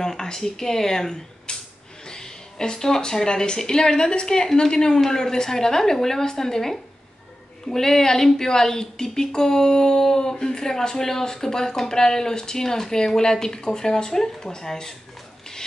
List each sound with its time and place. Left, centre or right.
0.0 s speech: centre